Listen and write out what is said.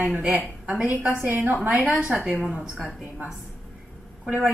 ないので、アメリカ製のマイラン社というものを使っています。これは